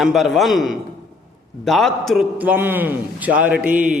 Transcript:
Number 1 దాతృత్వం, charity.